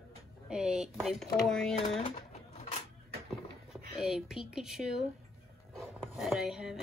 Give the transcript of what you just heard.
A Vaporeon, a Pikachu that I have.